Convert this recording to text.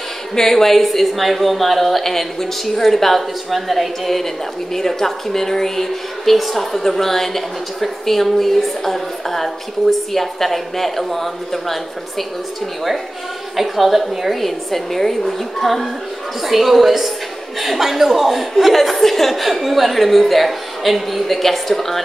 Mary Weiss is my role model, and when she heard about this run that I did and that we made a documentary based off of the run and the different families of people with CF that I met along the run from St. Louis to New York, I called up Mary and said, "Mary, will you come to St. Louis?" My new home. Yes, we want her to move there and be the guest of honor.